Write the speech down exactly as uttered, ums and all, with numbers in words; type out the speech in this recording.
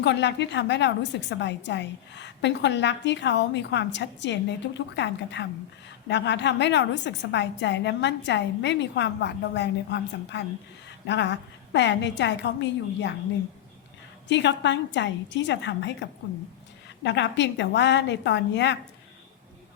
คนรักที่ทำให้เรารู้สึกสบายใจ เป็นคนรักที่เขามีความชัดเจนในทุกๆการกระทำนะคะทำให้เรารู้สึกสบายใจและมั่นใจไม่มีความหวาดระแวงในความสัมพันธ์นะคะ แต่ในใจเขามีอยู่อย่างหนึ่ง ที่เขาตั้งใจที่จะทำให้กับคุณ นะคะ เพียงแต่ว่าในตอนนี้